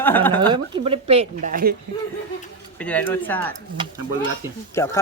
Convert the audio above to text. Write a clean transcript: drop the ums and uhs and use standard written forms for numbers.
เฮ้ย เมื่อกี้บ่ได้เป็นได เป็นจั่งใดรสชาติ มันบ่เหลือติ เจาะเข้า